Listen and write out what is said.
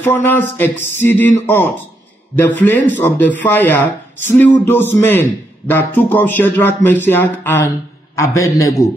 Furnace exceeding hot, the flames of the fire slew those men that took up Shadrach, Meshach, and Abednego.